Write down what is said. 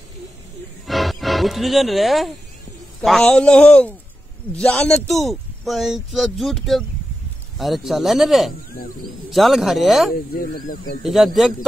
उठ जन रे। का होलो हो? जाने तू पैसा झूठ के। अरे चले न रे, चल घरे। एजा देख।